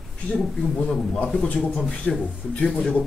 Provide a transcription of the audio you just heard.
P제곱 이건 뭐냐고 뭐 앞에 거 제곱하면 P제곱, 그럼 뒤에 거 제곱.